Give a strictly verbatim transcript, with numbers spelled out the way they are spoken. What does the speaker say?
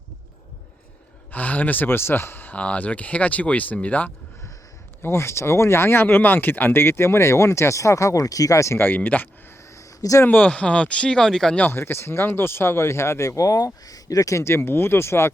아, 어느새 벌써 아, 저렇게 해가 지고 있습니다. 요거, 요거는 양이 얼마 안, 안 되기 때문에 요거는 제가 수확하고 귀가할 생각입니다. 이제는 뭐 어, 추위가 오니까요, 이렇게 생강도 수확을 해야 되고, 이렇게 이제 무도 수확.